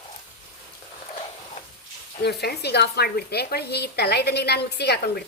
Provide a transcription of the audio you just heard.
ನೋಡಿ ಫ್ರೆಂಡ್ಸ್, ಈಗ ಆಫ್ ಮಾಡಿಬಿಡ್ತೆ. ಕೊಳ್ಳಿ ಹೀಗಿತ್ತಲ್ಲ, ಇದನ್ನೀಗ ನಾನು ಮಿಕ್ಸಿಗೆ ಹಾಕೊಂಡ್ಬಿಡ್ತೆ.